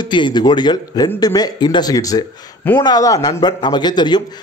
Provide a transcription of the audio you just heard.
5 கோடிகள், ரெண்டுமே industry hits. மூணாவதா நண்பன், நமக்கே தெரியும்.